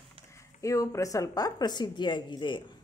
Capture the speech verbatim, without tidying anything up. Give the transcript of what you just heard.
ಇವು ಪ್ರ ಸ್ವಲ್ಪ ಪ್ರಸಿದ್ಧಿಯಾಗಿದೆ.